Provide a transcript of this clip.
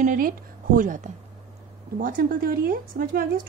हो जाता है। तो बहुत सिंपल थ्योरी है, समझ में आ गया।